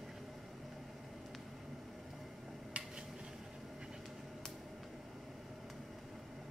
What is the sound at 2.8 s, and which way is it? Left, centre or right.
Dishes, right.